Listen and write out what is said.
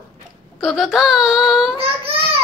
Go, go, go! Go, go!